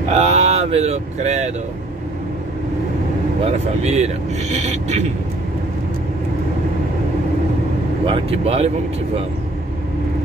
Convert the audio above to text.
Ah, Pedro, credo. Bora, família. Bora que bora e vamos que vamos.